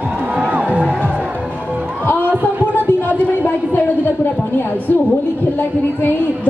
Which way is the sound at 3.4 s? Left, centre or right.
Left.